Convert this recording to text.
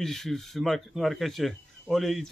W markecie olej i.